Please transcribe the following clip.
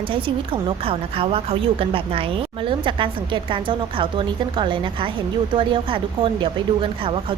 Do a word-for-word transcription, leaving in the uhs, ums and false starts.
ใช้ชีวิตของนกเขานะคะ ว่าเขาอยู่กันแบบไหน มาเริ่มจากการสังเกตการเจ้านกเขาตัวนี้กันก่อนเลยนะคะ เห็นอยู่ตัวเดียวค่ะทุกคนเดี๋ยวไปดูกันค่ะว่าเขา